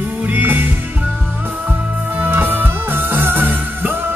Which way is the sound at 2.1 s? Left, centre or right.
Right.